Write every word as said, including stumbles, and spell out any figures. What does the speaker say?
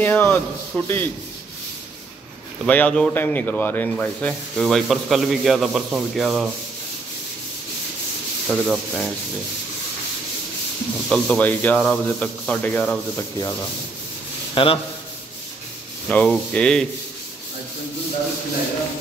आज छुट्टी। तो भाई आज ओवर टाइम नहीं करवा रहे इन भाई से, क्योंकि भाई परसों कल भी किया था, परसों भी किया था, थक जाते हैं इसलिए। और कल तो भाई ग्यारह बजे तक, साढ़े ग्यारह बजे तक किया था, है ना। ओके।